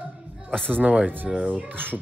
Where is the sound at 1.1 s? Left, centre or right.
Right.